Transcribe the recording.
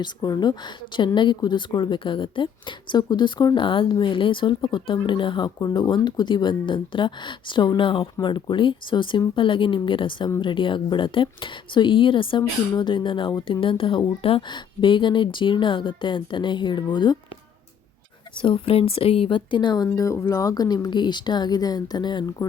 ಸೇರಿಸ್ಕೊಂಡು ಚೆನ್ನಾಗಿ ಕುದಿಸ್ಕೊಳ್ಬೇಕಾಗತ್ತೆ. ಸೊ ಕುದಿಸ್ಕೊಂಡು ಆದಮೇಲೆ ಸ್ವಲ್ಪ ಕೊತ್ತಂಬರಿನ ಹಾಕ್ಕೊಂಡು ಒಂದು ಕುದಿ ಬಂದ ನಂತರ ಸ್ಟವ್ನ ಆಫ್ ಮಾಡ್ಕೊಳ್ಳಿ. ಸೊ ಸಿಂಪಲಾಗಿ ನಿಮಗೆ ರಸಮ್ ರೆಡಿ ಆಗಿಬಿಡತ್ತೆ. ಸೊ ಈ ರಸಮ್ ತಿನ್ನೋದ್ರಿಂದ ನಾವು ತಿಂದಂತಹ ಊಟ ಬೇಗನೆ ಜೀರ್ಣ ಆಗುತ್ತೆ ಅಂತಲೇ ಹೇಳ್ಬೋದು. ಸೊ ಫ್ರೆಂಡ್ಸ್, ಇವತ್ತಿನ ಒಂದು ವ್ಲಾಗ್ ನಿಮಗೆ ಇಷ್ಟ ಆಗಿದೆ ಅಂತಲೇ ಅಂದ್ಕೊಂಡು.